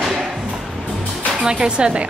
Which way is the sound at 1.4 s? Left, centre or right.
Right.